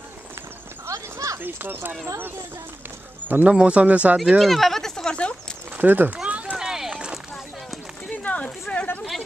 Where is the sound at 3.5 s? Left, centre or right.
Right.